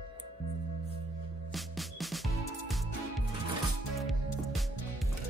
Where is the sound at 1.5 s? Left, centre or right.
Centre.